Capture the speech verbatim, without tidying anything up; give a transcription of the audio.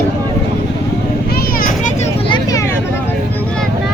আমরা তো গোলাপি।